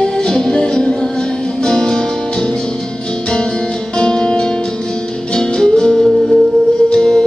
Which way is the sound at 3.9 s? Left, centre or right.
Left.